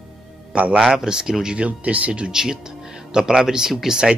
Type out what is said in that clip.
Palavras que não deviam ter sido ditas. Tua palavra diz que o que sai